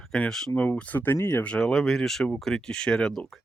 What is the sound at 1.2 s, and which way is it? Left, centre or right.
Speech, left.